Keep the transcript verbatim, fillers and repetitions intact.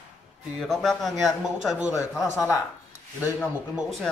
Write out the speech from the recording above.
Thì các bác nghe cái mẫu driver này khá là xa lạ. Thì đây là một cái mẫu xe.